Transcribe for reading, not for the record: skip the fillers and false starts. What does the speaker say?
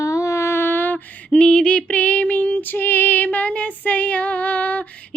నీది ప్రేమించే మనసయ్యా.